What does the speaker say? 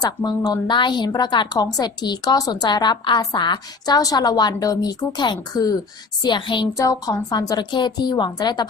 จากเมืองนนท์ได้เห็นประกาศของเศรษฐีก็สนใจรับอาสาเจ้าชาละวันโดยมีคู่แข่งคือเสี่ยเฮงเจ้าของฟาร์มจระเข้ที่หวังจะได้ตะ